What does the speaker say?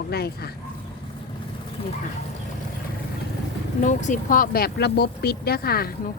ได้ค่ะ นี่ค่ะ นกสิเพาะแบบระบบปิดเด้อค่ะนก